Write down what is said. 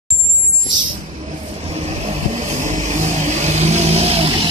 (no speech)